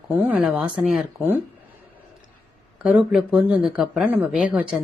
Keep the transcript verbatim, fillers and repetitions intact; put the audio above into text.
இருக்கும், நல்லா வாசனையாக இருக்கும். கருவேப்பிலை பொரிஞ்சதுக்கப்புறம் நம்ம வேக வச்ச.